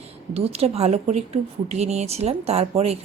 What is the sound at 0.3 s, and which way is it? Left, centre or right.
A woman's voice, right.